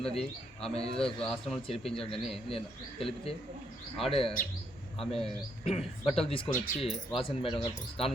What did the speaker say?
ఉన్నది, ఆమె ఏదో ఆశ్రమంలో చేర్పించండి అని నేను తెలిపితే ఆడే ఆమె బట్టలు తీసుకొని వచ్చి వాసంతి మేడం గారు స్నానం.